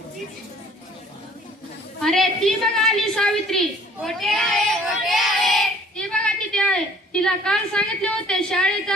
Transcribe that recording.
अरे, ती बघा आली सावित्री. कोठे आहे, कोठे आहे? ती बघा तिथे आहे. तिला काल सांगितले होते शाळेत.